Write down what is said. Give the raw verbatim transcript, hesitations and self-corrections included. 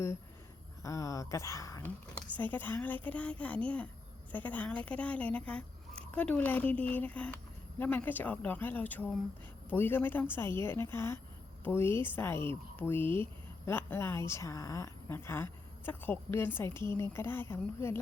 เอ่อกระถางใส่กระถางอะไรก็ได้ค่ะอันเนี้ยใส่กระถางอะไรก็ได้เลยนะคะ ก็ดูแลดีๆนะคะ แล้วมันก็จะออกดอกให้เราชม ปุ๋ยก็ไม่ต้องใส่เยอะนะคะ ปุ๋ยใส่ปุ๋ยละลายช้านะคะ สักหกเดือนใส่ทีนึงก็ได้ค่ะเพื่อนๆ